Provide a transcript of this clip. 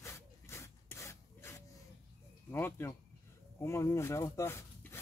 Notem, ó, como a linha dela tá.